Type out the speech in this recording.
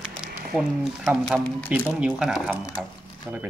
คนทำปีนต้นงิ้วขณะทำครับ ก็เลยไป